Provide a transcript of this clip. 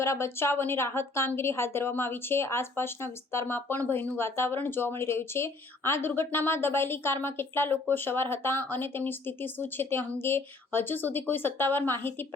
દ્વારા બચાવ અને રાહત કામગીરી હાથ ધરવામાં આવી છે. આસપાસના વિસ્તારમાં પણ ભયનું વાતાવરણ જોવા મળી રહ્યું છે. આ દુર્ઘટનામાં દબાયેલી કારમાં કેટલા લોકો સવાર હતા અને તેમની સ્થિતિ શું છે તે અંગે હજુ સુધી કોઈ સત્તાવાર માહિતી.